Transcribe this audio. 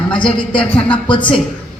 माझ्या विद्यार्थ्यांना पचेल.